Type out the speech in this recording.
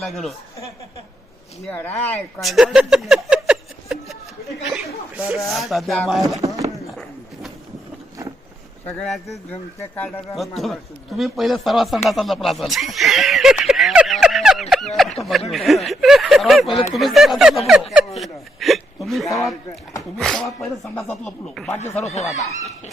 गेलो. येडा ऐकायला तर आता त्या मायाला सगळ्याच झुमके काढायला. तुम्ही पहिले सर्वात संडासात लपला असाल. सर्वात पहिले तुम्ही संडासात लपलो. तुम्ही सर्वात पहिले संडासात लपलो, बाकी सर्व सोडा आता.